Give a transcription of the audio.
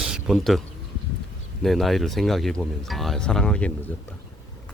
문득 내 나이를 생각해 보면서 아, 사랑하기엔 늦었다.